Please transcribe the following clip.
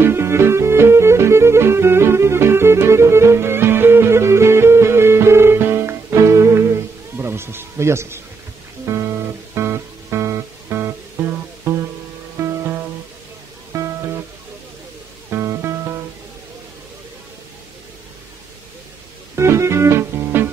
Μπράβο σας. Με γεια σας.